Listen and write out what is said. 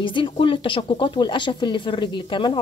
يزيل كل التشققات والقشف اللي في الرجل. كمان.